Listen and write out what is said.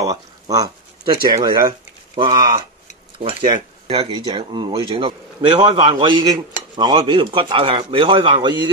啊！哇，真係正啊！你睇，哇，哇正，睇下幾正，嗯，我要整多。未開飯我已經嗱，我俾條骨打佢，未開飯我已經。